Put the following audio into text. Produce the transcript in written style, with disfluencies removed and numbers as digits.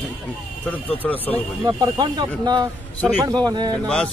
थोड़ा स्लो हो ना प्रखंड का ना प्रखंड भवन है ना।